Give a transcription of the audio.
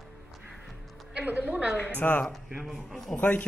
Em một cái bút nào. さあ、お会計。